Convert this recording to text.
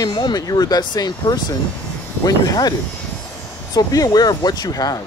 Moment you were that same person when you had it. So be aware of what you have.